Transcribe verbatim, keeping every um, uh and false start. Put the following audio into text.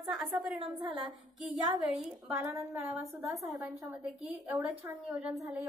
असा परिणाम झाला की यावेळी बालानंद मेळावा सुद्धा साहेबांच्या मते की एवढं छान नियोजन झालं.